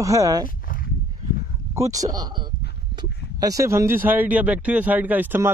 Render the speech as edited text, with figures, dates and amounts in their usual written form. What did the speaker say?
है कुछ ऐसे फंजीसाइड या बैक्टीरियासाइड का इस्तेमाल।